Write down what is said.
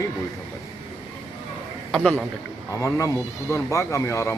বৈঠক আছে। আপনার নামটা একটু। আমার নাম মধুসূদন বাগ, আমি আরাম।